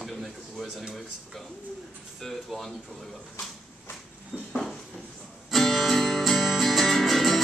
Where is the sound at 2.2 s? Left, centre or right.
Centre.